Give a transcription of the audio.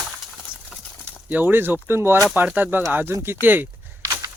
एवढी झोपटून बोरा पाडतात बघा, अजून किती आहेत.